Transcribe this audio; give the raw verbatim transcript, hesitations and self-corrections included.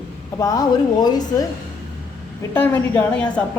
അപ്പോൾ ആ ഒരു വോയിസ് കിട്ടാൻ വേണ്ടിയിട്ടാണ് ഞാൻ സെപ്പറേറ്റ്.